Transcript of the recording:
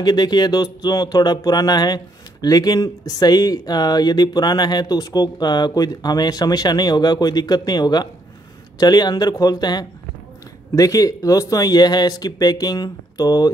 कि देखिए दोस्तों थोड़ा पुराना है, लेकिन सही यदि पुराना है तो उसको कोई हमें समस्या नहीं होगा, कोई दिक्कत नहीं होगा। चलिए अंदर खोलते हैं। देखिए दोस्तों यह है इसकी पैकिंग। तो।